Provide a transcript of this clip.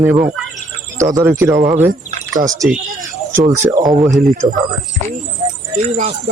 এবং তদারকির অভাবে কাজটি চলছে অবহেলিতভাবে।